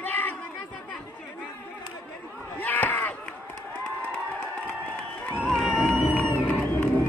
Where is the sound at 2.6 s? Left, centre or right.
Left.